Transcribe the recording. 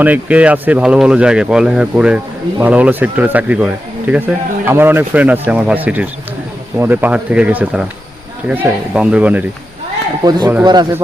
অনেকে আছে ভালো ভালো জায়গায় পড়ালেখা করে ভালো ভালো সেক্টরে চাকরি করে, ঠিক আছে। আমার অনেক ফ্রেন্ড আছে আমার ভার্সিটির, তোমাদের পাহাড় থেকে গেছে তারা, ঠিক আছে, বান্দরবানেরই। প্রতি শুক্রবার আছে।